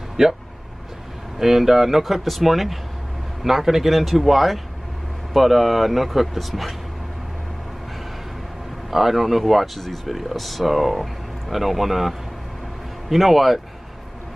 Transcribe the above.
Yep. And no cook this morning. Not gonna get into why, but no cook this morning. I don't know who watches these videos, so I don't wanna, you know what?